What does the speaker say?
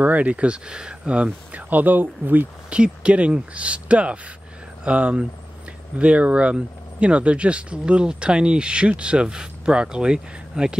Variety, because although we keep getting stuff, they're you know, they're just little tiny shoots of broccoli, and I keep